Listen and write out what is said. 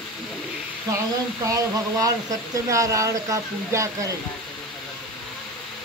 सायंकाल भगवान सत्यनारायण का पूजा करें।